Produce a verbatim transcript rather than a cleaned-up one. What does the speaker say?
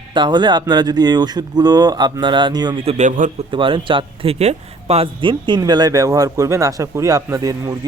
তাহলে আপনারা যদি এই ওষুধগুলো আপনারা নিয়মিত ব্যবহার করতে পারেন, চার থেকে পাঁচ দিন তিন বেলায় ব্যবহার করবেন, আশা করি আপনাদের মুরগি।